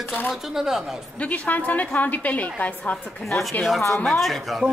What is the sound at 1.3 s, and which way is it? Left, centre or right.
A woman's voice, left.